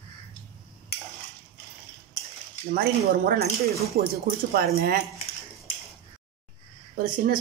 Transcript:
இந்த மாதிரி நீங்கள் ஒரு முறை நண்டு சூப்பு வச்சு குடிச்சு பாருங்கள். ஒரு சின்ன.